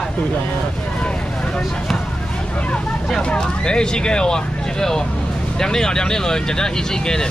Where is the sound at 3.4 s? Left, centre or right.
Left.